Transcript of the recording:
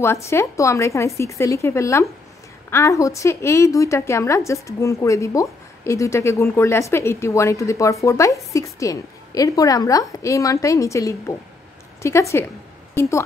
আছে, তো আমরা এখানে 6-এ লিখে ফেললাম। আর হচ্ছে এই দুইটাকে আমরা জাস্ট গুণ করে দিব। এই দুইটাকে গুণ করলে আসবে 81 e to the power 4 by 16। এরপরে আমরা এই মানটাই নিচে লিখব, ঠিক আছে? কিন্তু।